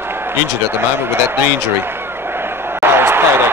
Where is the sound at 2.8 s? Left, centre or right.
Right.